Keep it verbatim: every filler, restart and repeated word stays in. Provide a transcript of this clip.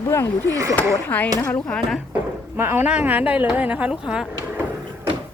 เบื้องอยู่ที่สุโขทัยนะคะ ลูกค้านะ มาเอาหน้างานได้เลยนะคะ ลูกค้า